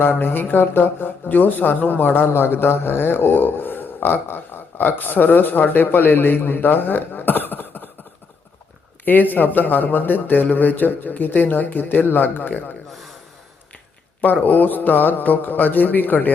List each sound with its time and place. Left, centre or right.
0.0 s speech: left
9.3 s speech: left
12.9 s gasp: centre
14.2 s speech: left